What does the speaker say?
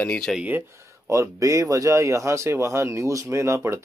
चाहिए और बेवजह यहाँ से वहाँ न्यूज़ में ना पड़ते।